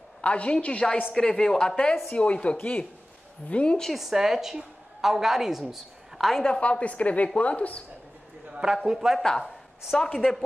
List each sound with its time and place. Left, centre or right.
0.2 s a woman's voice: left
1.1 s a woman's voice: centre; by 2.8 s left
3.4 s a woman's voice: left
3.9 s a woman's voice: centre
6.4 s a woman's voice: left
8.5 s a man's voice: centre
9.9 s speech: centre